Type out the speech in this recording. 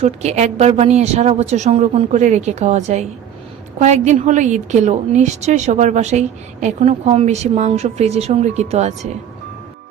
শুটকি একবার বানিয়ে সারা বছর সংরক্ষণ করে রেখে খাওয়া যায়। কয়েকদিন হলো ঈদ গেল, নিশ্চয়ই সবার বাসায় এখনও কম বেশি মাংস ফ্রিজে সংরক্ষিত আছে।